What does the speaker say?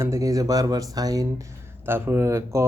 থেকে এই যে বারবার সাইন, তারপরে।